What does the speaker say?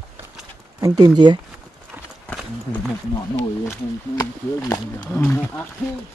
Anh tìm gì ấy? Một nhỏ nồi chứa gì.